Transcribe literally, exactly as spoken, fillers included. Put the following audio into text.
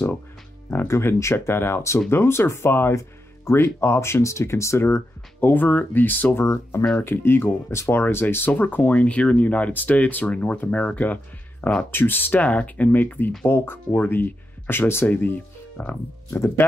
So uh, go ahead and check that out. So those are five great options to consider over the silver American Eagle as far as a silver coin here in the United States or in North America uh, to stack and make the bulk, or the, how should I say, the, um, the